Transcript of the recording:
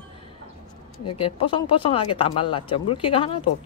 이렇게 뽀송뽀송하게 다 말랐죠. 물기가 하나도 없죠.